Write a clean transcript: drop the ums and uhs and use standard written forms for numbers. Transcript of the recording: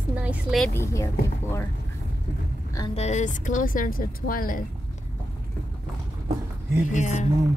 Nice lady here before. And it's closer to toilet. Here is Mount.